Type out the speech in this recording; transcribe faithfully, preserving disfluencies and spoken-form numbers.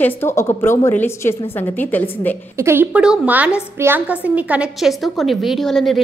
చేస్తూ ఒక promo release చేసిన సంగతి తెలిసిందే. ఇక ఇప్పుడు మానస్ ప్రియాంక సింగ్ ని కనెక్ట్ చేస్తూ కొన్ని వీడియోలను.